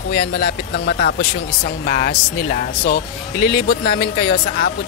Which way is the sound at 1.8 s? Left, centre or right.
Left.